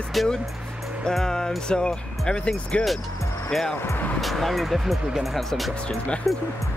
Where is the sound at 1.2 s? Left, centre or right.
Centre.